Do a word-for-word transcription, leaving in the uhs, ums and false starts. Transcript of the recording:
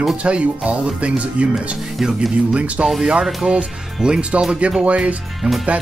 It will tell you all the things that you missed. It'll give you links to all the articles, links to all the giveaways, and with that